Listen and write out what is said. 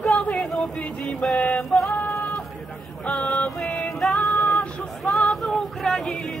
Калину підіймемо, а ми нашу славну Україну.